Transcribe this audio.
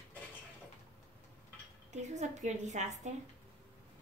This was a pure disaster.